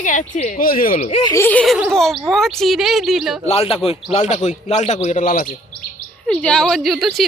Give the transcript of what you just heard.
গেছে। কোথায় ছিঁড়ে গেল? বাবা, ছিঁড়েই দিল। লালটা কই? লালটা কই? লালটা কই? এটা লাল আছে। যা, ওর জুতো।